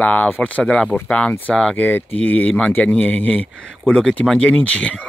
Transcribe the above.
La forza della portanza che ti mantieni, quello che ti mantiene in cielo.